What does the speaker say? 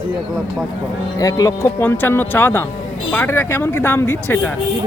1,55,000। 1,55,000 চা দাম। পাটেরা কেমন কি দাম দিচ্ছে এটা?